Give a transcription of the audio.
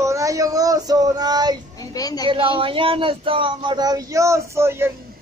Nayo gozo, nay. Que la mañana estaba maravilloso y el